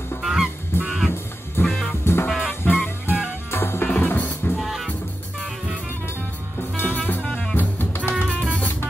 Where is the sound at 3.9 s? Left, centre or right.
Left.